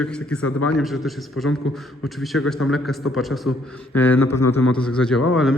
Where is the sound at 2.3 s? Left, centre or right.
Left.